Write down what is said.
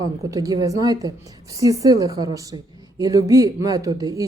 Тоді, ви знаєте, всі сили хороші. І любі методи, і